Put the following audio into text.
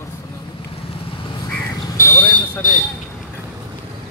ఎవరైనా సరే.